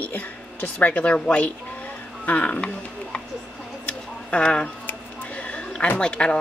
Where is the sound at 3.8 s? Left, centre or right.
Centre.